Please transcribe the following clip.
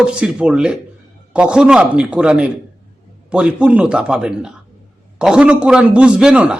তাফসীর পড়লে কখনো আপনি কোরআনের পরিপূর্ণতা পাবেন না, কখনো কোরআন বুঝবেনও না।